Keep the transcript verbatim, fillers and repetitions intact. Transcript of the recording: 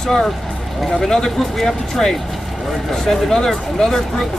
Sir, we have another group we have to train. Send another another group.